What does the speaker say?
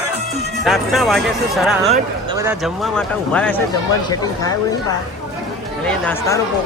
રાતના વાગે છે 8:30. બધા જમવા માટે ઊભા રહેશે. જમવાનું સેટિંગ થાય એવું નહીં બહાર અને નાસ્તાનો.